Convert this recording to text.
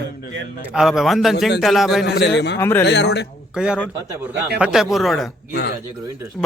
હાલો ભાઈ, વંદન ચિંગતેલ આ ભાઈ. અમરેલીમાં. કયા રોડે? કયા road? Fatehpur road.